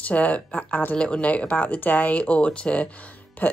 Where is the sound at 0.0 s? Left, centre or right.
Left.